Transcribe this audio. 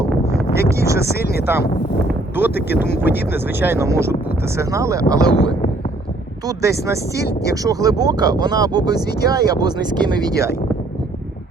Які вже сильні там дотики, тому подібне, звичайно, можуть бути сигнали, але увы. Тут десь на стіль, якщо глибока, вона або без VDI, або з низькими VDI.